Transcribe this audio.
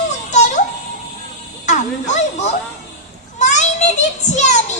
আমি বলবো মাইনে দিচ্ছি আমি।